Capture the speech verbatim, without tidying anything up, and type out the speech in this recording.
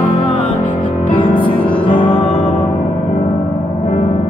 It's been too long.